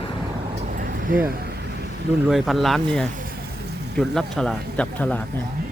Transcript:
เนี่ย รุ่นรวยพันล้านเนี่ย จุดรับฉลากจับฉลากเนี่ย